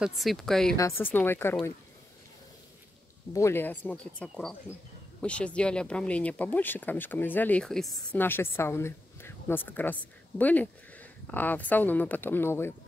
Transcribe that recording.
Отсыпкой сосновой корой. Более смотрится аккуратно. Мы сейчас сделали обрамление побольше камешками, взяли их из нашей сауны. У нас как раз были, а в сауну мы потом новые.